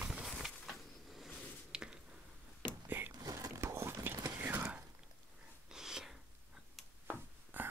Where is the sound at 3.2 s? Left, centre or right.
Right.